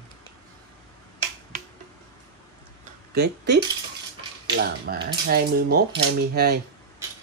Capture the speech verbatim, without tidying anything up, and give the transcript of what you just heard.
Kế tiếp là mã hai mươi mốt hai mươi hai.